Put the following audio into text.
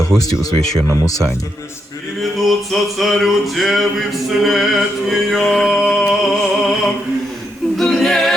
Гості у священному сані. И ведутся царю девы вслед ея.